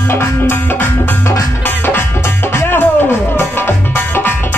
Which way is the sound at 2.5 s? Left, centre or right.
Left.